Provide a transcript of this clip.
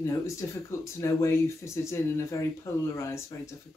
It was difficult to know where you fitted in a very polarised, very difficult